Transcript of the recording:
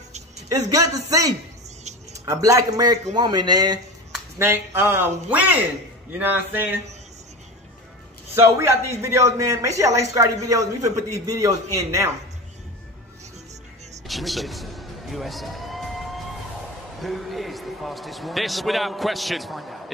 It's good to see a black American woman, man, named win. You know what I'm saying? So we got these videos, man. Make sure y'all like, subscribe to these videos. We finna put these videos in now. Richardson, USA. Who is the fastest woman? This, without question,